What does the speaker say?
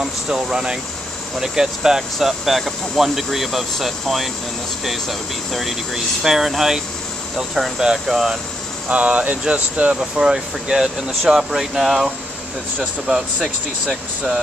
Pump's still running. When it gets back up to 1 degree above set point, in this case that would be 30 degrees Fahrenheit, it'll turn back on. And just before I forget, in the shop right now, it's just about 66